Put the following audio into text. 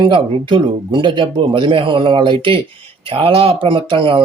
వృద్ధులు, గుండె జబ్బు, మధుమేహం ఉన్న వాళ్ళైతే చాలా అప్రమత్తంగా.